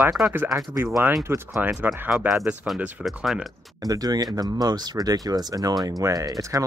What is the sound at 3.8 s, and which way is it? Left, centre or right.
Speech, right.